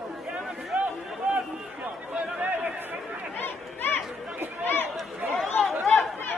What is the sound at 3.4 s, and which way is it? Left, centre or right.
Chatter, left.